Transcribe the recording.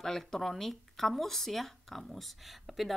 elektronik, kamus ya, kamus. Tapi